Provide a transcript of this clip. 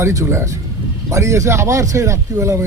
বাড়ি চলে আসি। বাড়ি এসে আবার সেই রাত্রিবেলা।